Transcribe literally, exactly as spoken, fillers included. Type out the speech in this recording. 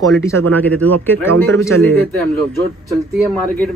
Quality साथ बना के देते हो, आपके काउंटर भी ट्रेंडिंग चीजें चले। देते हैं हम लोग, जो चलती है मार्केट।